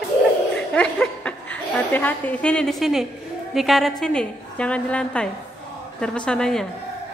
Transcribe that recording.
Hati-hati, sini di sini, di karet sini, jangan di lantai. Terpesonanya.